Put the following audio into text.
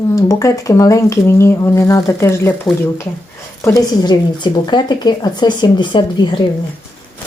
Букетики маленькі, мені вони треба теж для поділки. По 10 гривень ці букетики, а це 72 гривні.